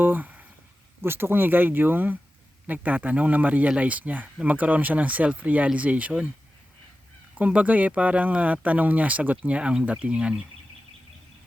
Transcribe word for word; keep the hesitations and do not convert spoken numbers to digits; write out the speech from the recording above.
Gusto kong i-guide yung nagtatanong na ma-realize niya, na magkaroon siya ng self-realization. Kumbaga eh parang uh, tanong niya, sagot niya ang datingan.